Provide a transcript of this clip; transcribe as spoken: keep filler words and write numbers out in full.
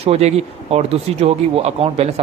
हो जाएगी और दूसरी जो होगी वो अकाउंट बैलेंस।